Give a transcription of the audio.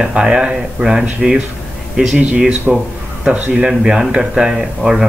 आया है। कुरान शरीफ इसी चीज़ को तफसीलन बयान करता है और।